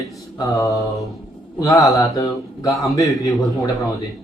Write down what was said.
उन्हाळा आला तर आंबे विक्री भरपूर मोठ्या प्रमाणात होते.